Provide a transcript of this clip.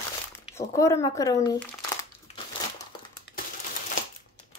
Volkoren macaroni.